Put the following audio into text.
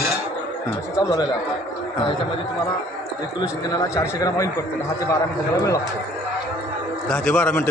Machine चालू झालेलं आहे आता. याच्यामध्ये तुम्हाला 1 किलो शेंगदाण्याला 400 ग्राम ऑइल पडतं. 10 ते 12 मिनिटं त्याला वेळ लागतो. 10 ते 12 मिनटं.